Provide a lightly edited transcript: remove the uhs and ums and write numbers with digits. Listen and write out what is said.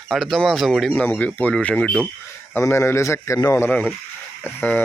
അടുത്ത മാസം കൂടി നമുക്ക് പൊല്യൂഷൻ കിട്ടും. അപ്പം നിലവിൽ സെക്കൻഡ് ഓണറാണ്.